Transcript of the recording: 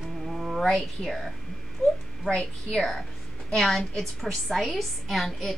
Right here. Boop, right here. And it's precise, and it